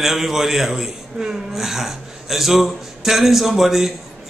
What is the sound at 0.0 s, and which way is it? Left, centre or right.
A man's voice, centre.